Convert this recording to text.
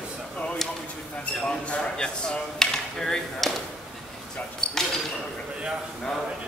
Oh, you want me to advance bombs? Yes. Carry. Gotcha. Yeah.